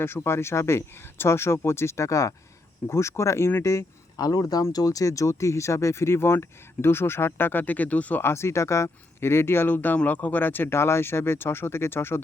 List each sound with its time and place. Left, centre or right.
0.0 s speech: left
4.2 s speech: left; by 8.2 s centre
8.2 s speech: left